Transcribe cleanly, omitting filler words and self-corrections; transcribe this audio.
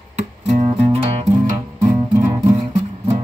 (no speech)